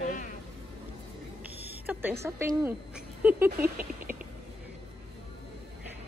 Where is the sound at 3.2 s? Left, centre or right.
Centre.